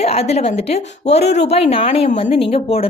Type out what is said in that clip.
அதில் வந்துட்டு 1 ரூபாய் நாணயம் வந்து நீங்கள் போடணும்.